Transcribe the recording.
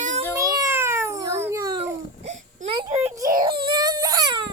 Meow. Meow.